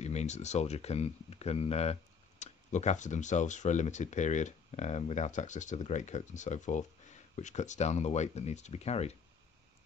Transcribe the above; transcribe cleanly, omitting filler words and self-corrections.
Means that the soldier can look after themselves for a limited period without access to the greatcoat and so forth, which cuts down on the weight that needs to be carried.